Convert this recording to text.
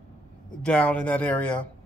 down in that area.